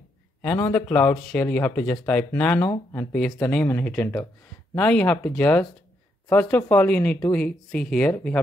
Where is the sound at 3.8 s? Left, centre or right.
Left.